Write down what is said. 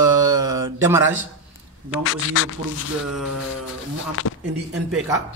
Démarrage. Donc aussi pour mu am indi NPK.